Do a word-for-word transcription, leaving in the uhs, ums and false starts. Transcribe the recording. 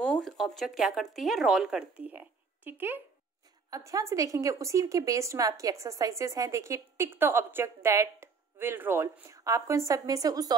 वो ऑब्जेक्ट क्या करती है, रोल करती है। ठीक है, अब ध्यान से देखेंगे उसी के बेस्ड में आपकी एक्सरसाइजेस हैं। देखिए, tick the object that will roll. आपको इन सब में से उस।